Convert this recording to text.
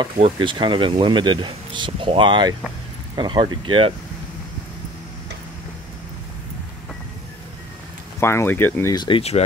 Ductwork is kind of in limited supply, kind of hard to get. Finally getting these HVAC